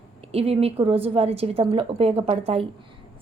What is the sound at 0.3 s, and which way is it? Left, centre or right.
A woman's voice, right.